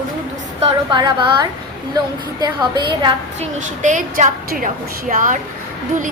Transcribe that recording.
দুস্তর পারাবার, লঙ্ঘিতে হবে রাত্রি নিশীথে যাত্রীরা হুঁশিয়ার।